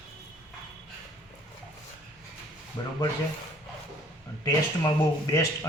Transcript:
બરોબર છે. ટેસ્ટમાં બહુ બેસ્ટ.